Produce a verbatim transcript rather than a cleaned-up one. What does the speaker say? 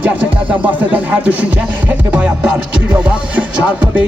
Gerçeklerden bahseden her düşünce hep bir bayatlar. Kilowatt çarpı.